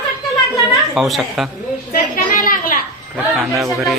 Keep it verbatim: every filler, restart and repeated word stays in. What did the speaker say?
पाहू शकता. चटका नाही लागला. इकडे कांदा वगैरे.